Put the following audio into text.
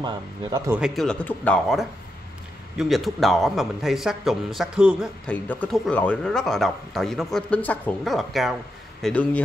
Mà người ta thường hay kêu là cái thuốc đỏ đó, dung dịch thuốc đỏ mà mình hay sát trùng sát thương á, thì nó cái thuốc loại nó rất là độc, tại vì nó có tính sát khuẩn rất là cao. Thì đương nhiên.